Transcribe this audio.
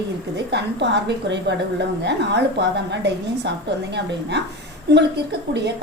இருக்குது. கண் பார்வை குறைபாடு உள்ளவங்க 4 பாதாமை டெய்லியும் சாப்பிட்டு வந்தீங்க அப்படின்னா உங்களுக்கு இருக்கக்கூடிய